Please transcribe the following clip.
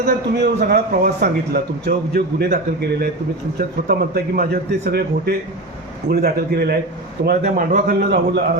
जर तुम्ही सगळा प्रवास सांगितला, तुमच्यावर जे गुन्हे दाखल केलेले आहेत, तुम्ही तुमच्या स्वतः म्हणता की माझ्यावर ते सगळे खोटे गुन्हे दाखल केलेले आहेत, तुम्हाला त्या मांडवाखालनं जावं.